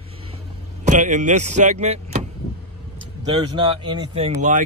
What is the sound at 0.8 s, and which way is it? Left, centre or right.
Speech, right.